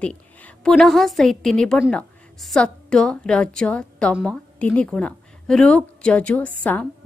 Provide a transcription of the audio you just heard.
ପୁନଃ ସେହି ତିନି ବର୍ଣ୍ଣ ସତ୍ୱ, ରଜ, ତମ ତିନି ଗୁଣ, ଋକ୍, ଯଜୁ, ସାମ।